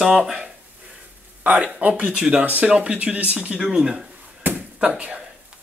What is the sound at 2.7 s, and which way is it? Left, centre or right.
Speech, right.